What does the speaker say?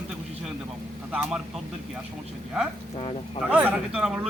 খুশি সেখান থেকে পাবো, তাতে আমার তোদের কি আর সমস্যা কি? হ্যাঁ, তারা কি তোর আমার?